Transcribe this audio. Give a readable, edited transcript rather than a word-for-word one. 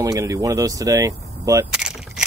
Only going to do one of those today, but